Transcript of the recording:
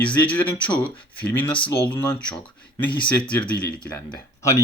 İzleyicilerin çoğu filmin nasıl olduğundan çok ne hissettirdiğiyle ilgilendi. Hani.